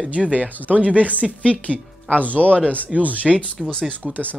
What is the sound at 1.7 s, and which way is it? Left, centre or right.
Speech, right.